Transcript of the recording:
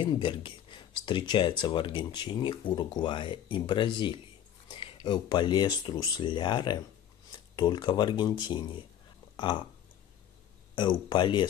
Леенберги встречается в Аргентине, Уругвае и Бразилии. Eupalaestrus lare только в Аргентине, а Eupalaestrus.